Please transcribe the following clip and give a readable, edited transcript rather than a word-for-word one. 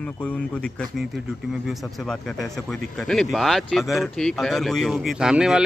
में कोई उनको दिक्कत नहीं थी, ड्यूटी में भी वो सबसे बात करते हैं, ऐसा कोई दिक्कत नहीं थी। बातचीत तो ठीक है, अगर हुई होगी तो सामने वाले।